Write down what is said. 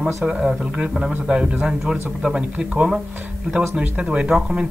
سره فلګري په نامه سره دا یو design جوړ. زه پر دا باندې کلیک کوم. دلته اوس نوشته دی، وایي document.